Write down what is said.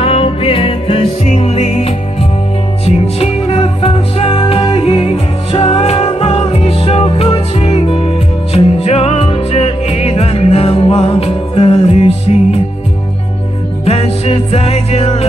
别的行李，轻轻地放下了一场梦，一首哭泣，成就这一段难忘的旅行。但是再见了。